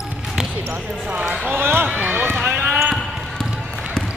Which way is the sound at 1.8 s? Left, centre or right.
Right.